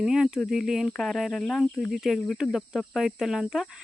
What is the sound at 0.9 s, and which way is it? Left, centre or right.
Speech, centre.